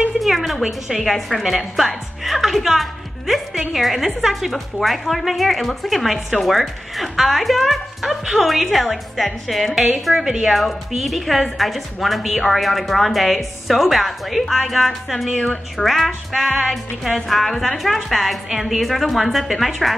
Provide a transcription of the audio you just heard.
Things in here I'm gonna wait to show you guys for a minute, but I got this thing here, and this is actually before I colored my hair. It looks like it might still work. I got a ponytail extension. A, for a video, B, because I just wanna be Ariana Grande so badly. I got some new trash bags because I was out of trash bags, and these are the ones that fit my trash